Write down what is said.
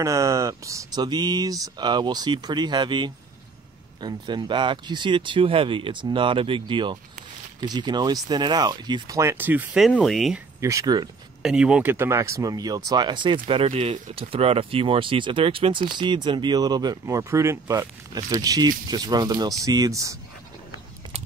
Turnips. So these will seed pretty heavy and thin back. If you seed it too heavy, it's not a big deal because you can always thin it out. If you plant too thinly, you're screwed and you won't get the maximum yield. So I say it's better to throw out a few more seeds. If they're expensive seeds, then be a little bit more prudent, but if they're cheap, just run-of-the-mill seeds.